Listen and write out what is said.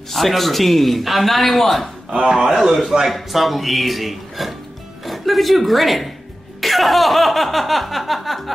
16. I'm 91. Oh, that looks like something easy. Look at you grinning.